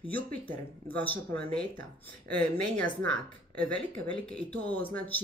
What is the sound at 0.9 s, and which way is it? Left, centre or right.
Speech, centre.